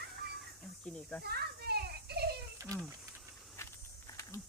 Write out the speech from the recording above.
เอากินอีกก่อน